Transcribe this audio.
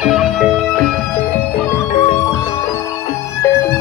(no speech)